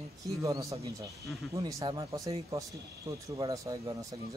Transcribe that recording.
के गर्न सकिन्छ, कुन हिसाबमा कसरी कसको थ्रुबाट सहयोग गर्न सकिन्छ।